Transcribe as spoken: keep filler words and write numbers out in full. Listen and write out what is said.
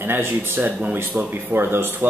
And as you'd said when we spoke before, those twelve